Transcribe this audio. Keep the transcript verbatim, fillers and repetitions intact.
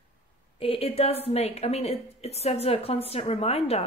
It, it does make, I mean, it, it serves a constant reminder.